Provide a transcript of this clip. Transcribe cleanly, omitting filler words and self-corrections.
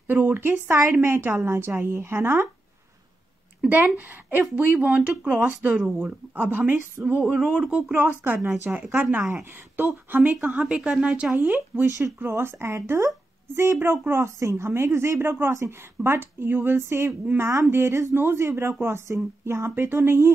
Road के side में चलना चाहिए, है ना। Then if we want to cross the road, अब हमें वो रोड को क्रॉस करना है तो हमें कहाँ पे करना चाहिए? We should cross at the zebra crossing. हमें zebra crossing, but you will say ma'am there is no zebra crossing, यहाँ पे तो नहीं।